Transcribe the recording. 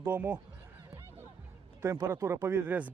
Дому. Температура повітря.